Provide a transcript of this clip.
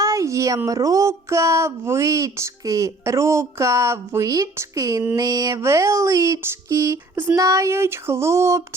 Рукавички, рукавички невеличкі, знають хлопчики.